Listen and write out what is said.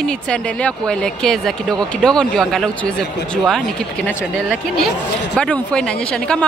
Nitaendelea kuelekeza kidogo kidogo ndio angalau tuweze kujua ni kipi kinachoendelea, lakini bado mvua inanyesha, ni kama.